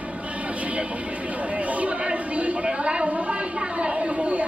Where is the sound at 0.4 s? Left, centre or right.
Right.